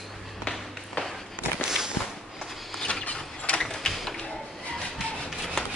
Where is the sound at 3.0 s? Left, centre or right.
Left.